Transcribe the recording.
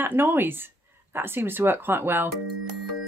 That noise. That seems to work quite well.